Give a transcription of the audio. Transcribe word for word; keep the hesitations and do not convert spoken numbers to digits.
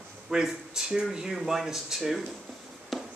With two u minus two.